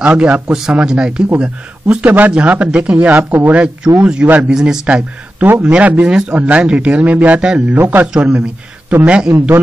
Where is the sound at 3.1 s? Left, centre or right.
Right.